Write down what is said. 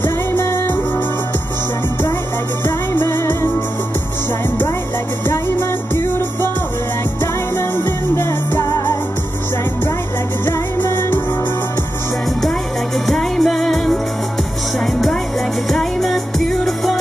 Diamond, shine bright like a diamond, shine bright like a diamond, beautiful like diamonds in the sky. Shine bright like a diamond, shine bright like a diamond, shine bright like a diamond, beautiful.